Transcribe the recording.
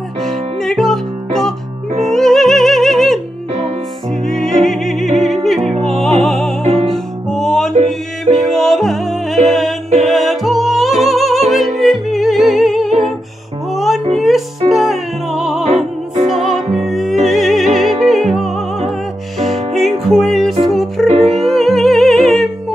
Negata me non sia. Ogni mio bene toglimi, ogni speranza mia, in quel supremo.